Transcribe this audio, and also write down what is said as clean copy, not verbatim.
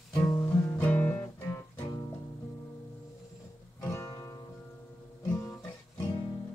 (no speech)